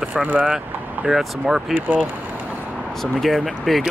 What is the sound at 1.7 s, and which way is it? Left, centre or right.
Speech, right.